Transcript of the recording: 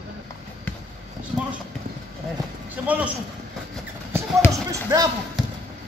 Είσαι μόνος σου. Είσαι μόνος σου. Είσαι μόνος σου πίσω. Μπράβο.